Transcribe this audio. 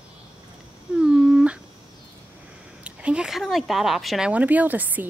I think I kind of like that option. I want to be able to see